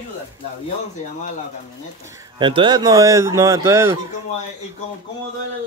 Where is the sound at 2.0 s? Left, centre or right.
Centre.